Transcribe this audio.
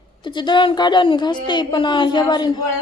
त्याचे दळण काढल्यावर मी घासते, पण ह्या बारी.